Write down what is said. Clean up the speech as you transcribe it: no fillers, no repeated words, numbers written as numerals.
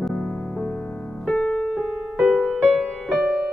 (no speech)